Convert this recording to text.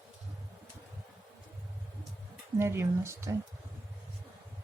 Нерівностей.